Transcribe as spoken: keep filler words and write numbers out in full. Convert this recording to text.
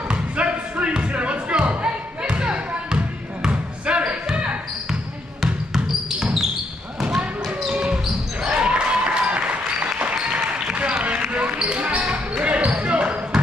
Set the screens here. Let's go. Set it. Good job, Andrew. Hey, let's go.